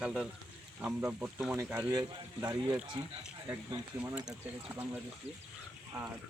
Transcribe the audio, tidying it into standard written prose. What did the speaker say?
আমরা বর্তমানে দাঁড়িয়ে আছি একদম সীমানার কাছাকাছি বাংলাদেশে। আর।